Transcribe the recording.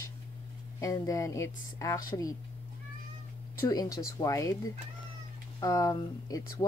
And then it's actually 2 inches wide. It's